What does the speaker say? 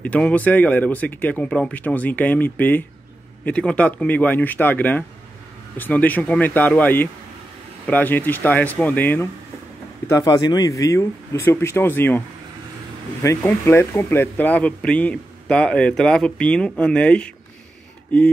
Então você aí, galera, você que quer comprar um pistãozinho KMP, entre em contato comigo aí no Instagram. Ou se não, deixa um comentário aí pra gente estar respondendo e tá fazendo o envio do seu pistãozinho, ó. Vem completo, completo. Trava, pino, anéis e